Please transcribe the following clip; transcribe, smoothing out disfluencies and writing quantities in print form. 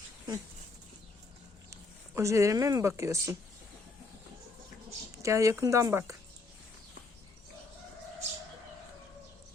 Ojelerime mi bakıyorsun? Gel yakından bak.